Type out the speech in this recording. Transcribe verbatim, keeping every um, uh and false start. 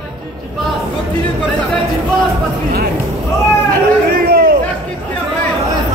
Continue comme ça. Tu passes, Patrick.